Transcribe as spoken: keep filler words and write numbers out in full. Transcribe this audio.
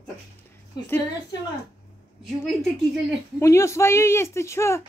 Күчтәнәч сиңа. Юк инде, кигеле. У нее свое есть, ты чё?